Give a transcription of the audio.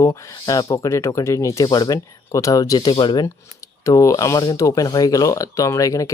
পকেটে টকেটে নিতে পারবেন, কোথাও যেতে পারবেন। তো আমার কিন্তু ওপেন হয়ে গেল। তো আমরা এখানে।